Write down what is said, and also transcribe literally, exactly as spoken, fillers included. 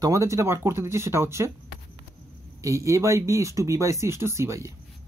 তো আমাদের যেটা বার করতে দিচ্ছি সেটা হচ্ছে এই A by B is to B by C is to C by A.